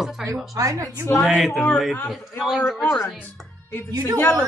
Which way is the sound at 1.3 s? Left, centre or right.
Centre.